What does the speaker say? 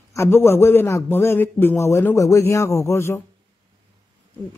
Abi wẹ wẹ vbene agbọn vbe emwi kpe wan wẹ ne wẹ wẹ khian ghọghọ yọ.